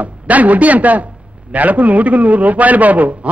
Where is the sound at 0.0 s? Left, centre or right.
Right.